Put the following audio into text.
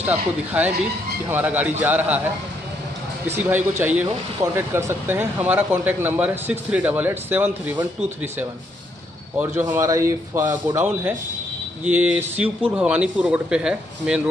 आपको दिखाएं भी कि हमारा गाड़ी जा रहा है। किसी भाई को चाहिए हो तो कांटेक्ट कर सकते हैं। हमारा कांटेक्ट नंबर है 6388731237। और जो हमारा ये गोडाउन है ये शिवपुर भवानीपुर रोड पे है, मेन रोड।